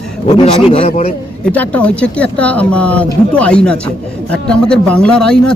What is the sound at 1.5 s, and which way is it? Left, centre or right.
Speech, centre.